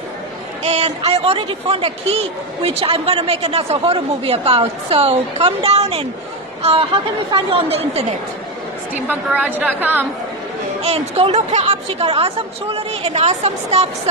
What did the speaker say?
And I already found a key, which I'm going to make another horror movie about. So come down and how can we find you on the internet? steampunkgarage.com. And go look her up. She got awesome jewelry and awesome stuff.